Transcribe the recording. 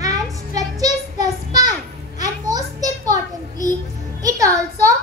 And stretches the spine, and most importantly, it also